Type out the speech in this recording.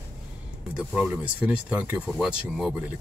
If the problem is finished, thank you for watching Mobile.